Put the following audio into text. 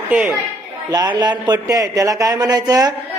पट्टे, लहान लहान पट्टे आहेत, त्याला काय म्हणायचं?